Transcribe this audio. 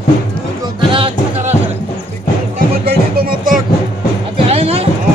जो करा अच्छा करा करे। तुम अब तक अभी आए ना।